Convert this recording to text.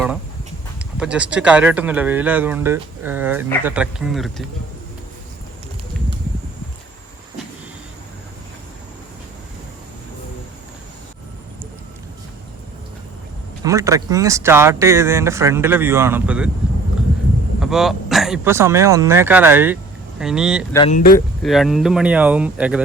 ആണ്. അപ്പോൾ ജസ്റ്റ് കാര്യമായിട്ടൊന്നുമില്ല, വെയിലായതുകൊണ്ട് ഇന്നത്തെ ട്രക്കിംഗ് നിർത്തി. നമ്മൾ ട്രക്കിങ് സ്റ്റാർട്ട് ചെയ്തതിന്റെ ഫ്രണ്ടിലെ വ്യൂ ആണ് ഇപ്പോൾ ഇത്. അപ്പോൾ ഇപ്പോൾ സമയം 1:15. ഇനി 2 മണിയാവും ഏകദേശം.